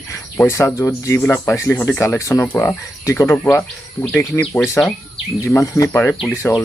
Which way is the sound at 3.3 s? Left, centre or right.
Left.